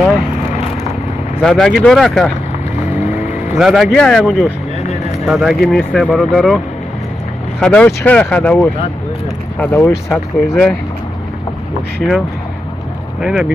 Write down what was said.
Задагӣ дора ка? Задагӣ ягон ҷош? Задагӣ нест, бародаро. Ходовой чӣ хела ходовой? Ходовойш 100% мошина. Ина.